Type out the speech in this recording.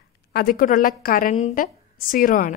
അതിൽ കൂടെയുള്ള കറണ്ട് 0 ആണ്.